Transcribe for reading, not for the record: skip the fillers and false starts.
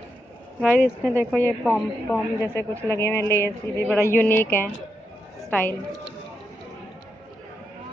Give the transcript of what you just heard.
Guys इसमें देखो ये पॉम पॉम जैसे कुछ लगे हुए हैं, लेस, ये भी बड़ा यूनिक है स्टाइल।